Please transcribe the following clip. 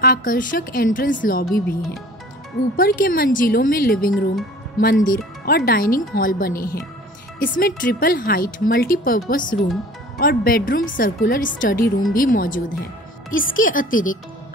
आकर्षक entrance lobby भी है। ऊपर के मंजिलों में लिविंग रूम, मंदिर और डाइनिंग हॉल बने हैं। इसमें triple height multipurpose room और bedroom, circular study room भी मौजूद हैं। इसके अतिरिक्त।